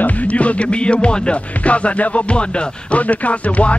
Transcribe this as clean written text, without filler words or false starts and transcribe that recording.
You look at me and wonder, 'cause I never blunder. Under constant watch.